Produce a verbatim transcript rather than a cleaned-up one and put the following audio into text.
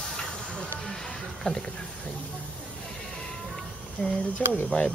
噛んでください。えー、上下前。